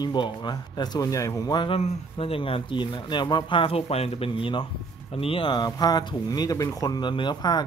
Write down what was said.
บอกนะแต่ส่วนใหญ่ผมว่าก็น่าจะงานจีนนะเนี่ยว่าผ้าทั่วไปมันจะเป็นอย่างนี้เนาะอันนี้ผ้าถุงนี่จะเป็นคนเนื้อผ้า